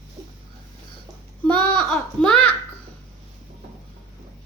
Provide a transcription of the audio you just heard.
มอออกมะ